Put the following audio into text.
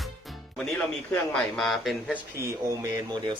วันนี้เรามีเครื่องใหม่มาเป็น HP Omen Model.